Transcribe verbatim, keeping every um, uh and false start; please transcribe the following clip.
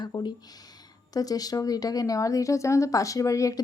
করি। তো চেষ্টা করবো দিদিটাকে নেওয়ার। দিদিটা হচ্ছে আমাদের পাশের বাড়ির একটা।